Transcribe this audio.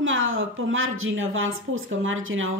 Acum, pe margine, v-am spus că marginea